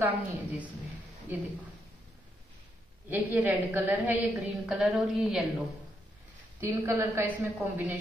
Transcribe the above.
काम नहीं है जी इसमें। ये देखो, एक ये रेड कलर है, ये ग्रीन कलर और ये येलो, तीन कलर का इसमें कॉम्बिनेशन।